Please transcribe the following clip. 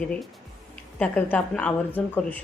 त्याकरिता आपण आवर्जून करू शकतो.